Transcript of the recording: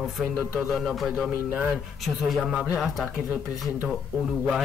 Ofendo todo, no puedo dominar. Yo soy amable hasta que represento Uruguay.